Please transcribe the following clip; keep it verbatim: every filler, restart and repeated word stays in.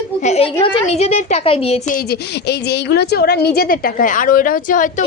হ্যাঁ, এইগুলো হচ্ছে নিজেদের টাকায় দিয়েছে। এই যে এই যে এইগুলো হচ্ছে ওরা নিজেদের টাকায়, আর ওরা হচ্ছে হয়তো।